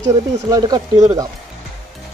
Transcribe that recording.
ചെറിയ പീസുകളായിട്ട് കട്ട് ചെയ്തെടുക്കാം.